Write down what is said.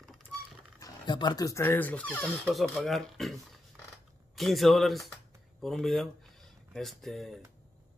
Y aparte ustedes, los que están dispuestos a pagar $15 por un video.